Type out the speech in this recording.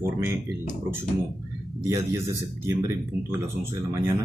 Informe el próximo día 10 de septiembre en punto de las 11 de la mañana.